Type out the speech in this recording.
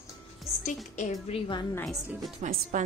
Stick everyone nicely with my sponge.